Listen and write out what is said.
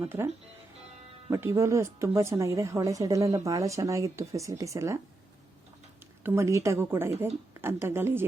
ಮಾತ್ರ. ಬಟ್ ಇವಾಗಲೂ ತುಂಬ ಚೆನ್ನಾಗಿದೆ. ಹೊಳೆ ಸೈಡಲ್ಲೆಲ್ಲ ಭಾಳ ಚೆನ್ನಾಗಿತ್ತು ಫೆಸಿಲಿಟೀಸ್ ಎಲ್ಲ. ತುಂಬ ನೀಟಾಗೂ ಕೂಡ ಇದೆ ಅಂತ ಗಲೀಜು.